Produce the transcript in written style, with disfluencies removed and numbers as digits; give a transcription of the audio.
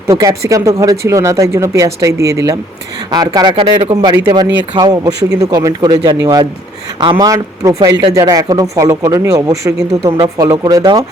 তো ক্যাপসিকাম তো ঘরে ছিল না, তাই জন্য পেঁয়াজটাই দিয়ে দিলাম। আর কারা কারা এরকম বাড়িতে বানিয়ে খাও অবশ্যই কিন্তু কমেন্ট করে জানিও। আর আমার প্রোফাইলটা যারা এখনও ফলো করোনি অবশ্যই কিন্তু তোমরা ফলো করে দাও।